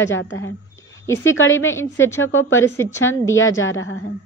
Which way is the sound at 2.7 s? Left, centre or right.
Centre.